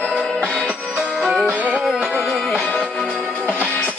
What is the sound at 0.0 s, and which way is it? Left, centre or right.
Music, left.